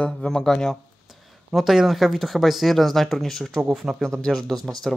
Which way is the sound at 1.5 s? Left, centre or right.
Centre.